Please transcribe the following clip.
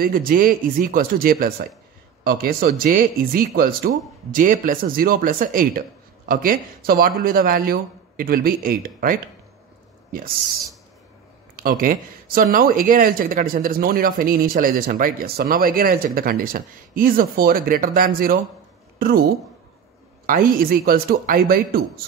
J is equals to j plus I. Okay, so j is equals to j plus 0 plus 8. Okay, so what will be the value? It will be 8, right? Yes. Okay, so now again I will check the condition. There is no need of any initialization, right? Yes. So now again I will check the condition. Is 4 greater than 0? True. I is equals to I by 2.